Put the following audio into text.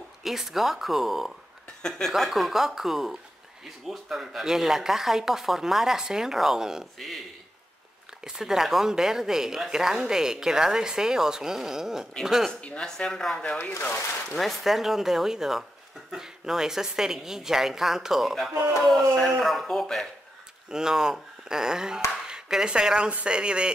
Es Goku. Goku, Goku. Y gustan también. Y en la caja hay para formar a Shenron. Sí. Este dragón verde, grande, que da deseos. Y no es Shenron de oído. No es Shenron de oído. No, eso es Cerguilla, encanto. Y tampoco Shenron Cooper. No. Ay, con esa gran serie de